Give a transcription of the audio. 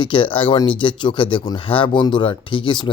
একবার নিজের চোখে দেখুন। হ্যাঁ বন্ধুরা, ঠিকই শুনে।